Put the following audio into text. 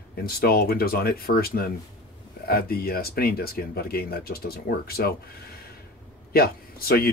Install Windows on it first and then add the spinning disk in, but again, that just doesn't work. So yeah, so you